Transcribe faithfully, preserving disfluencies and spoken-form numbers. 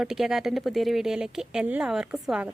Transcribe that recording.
ഒട്ടിക്ക ഗാർഡന്റെ പുതിയൊരു വീഡിയോയിലേക്ക് എല്ലാവർക്കും സ്വാഗതം.